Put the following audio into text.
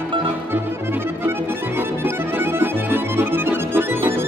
(no speech)